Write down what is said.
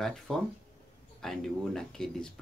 Platform and Wuuna Kids.